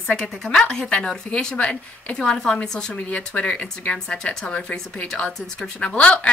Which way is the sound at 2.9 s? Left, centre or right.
Left.